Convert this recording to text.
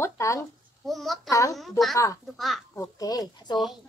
Tang Humot Tang duha. Duha. Okay. So,